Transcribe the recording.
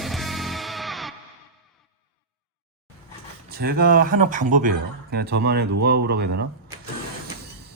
제가 하는 방법이에요. 그냥 저만의 노하우라고 해야 되나?